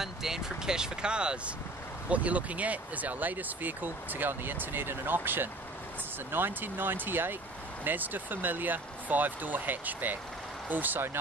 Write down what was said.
Dan from Cash for Cars. What you're looking at is our latest vehicle to go on the internet in an auction. This is a 1998 Mazda Familia 5-door hatchback, also